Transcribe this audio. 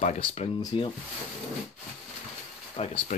Bag of springs here. Bag of springs.